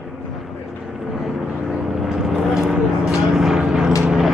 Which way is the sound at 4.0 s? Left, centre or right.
Centre.